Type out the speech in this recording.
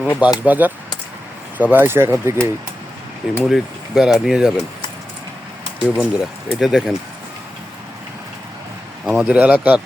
বাঁশবাজার। সবাই এসে এখান থেকে এই মুড়ির বেড়া নিয়ে যাবেন। প্রিয় বন্ধুরা, এটা দেখেন আমাদের এলাকার।